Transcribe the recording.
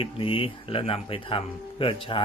ลิปนี้และนำไปทำเพื่อใช้